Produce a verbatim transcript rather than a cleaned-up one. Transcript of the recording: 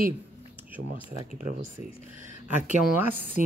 Deixa eu mostrar aqui pra vocês. Aqui é um lacinho.